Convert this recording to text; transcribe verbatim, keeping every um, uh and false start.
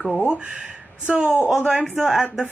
Go. So, although I'm still at the